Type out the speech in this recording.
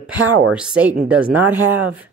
Power Satan does not have.